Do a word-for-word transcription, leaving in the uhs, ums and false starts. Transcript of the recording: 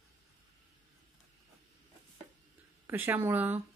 कशामुळं?